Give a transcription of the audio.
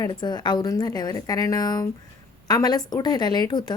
सकाळचं आवरून झाल्यावर, कारण आम्हालाच उठायला लेट होतं.